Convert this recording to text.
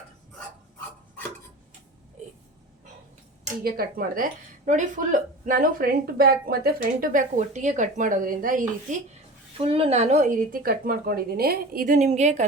ಹೀಗೆ ಕಟ್ ಮಾಡಿದೆ ನೋಡಿ. ಫುಲ್ ನಾನು ಫ್ರಂಟ್ ಬ್ಯಾಕ್ ಮತ್ತು ಫ್ರಂಟ್ ಬ್ಯಾಕ್ ಒಟ್ಟಿಗೆ ಕಟ್ ಮಾಡೋದ್ರಿಂದ ಈ ರೀತಿ ಫುಲ್ಲು ನಾನು ಈ ರೀತಿ ಕಟ್ ಮಾಡ್ಕೊಂಡಿದ್ದೀನಿ. ಇದು ನಿಮಗೆ.